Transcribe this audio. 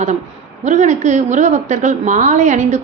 மாதம். முருகனுக்கு முருக பக்தர்கள் மாலை அணிந்து.